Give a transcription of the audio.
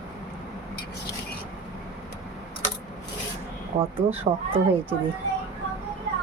কত শক্ত হয়েছে দেখ।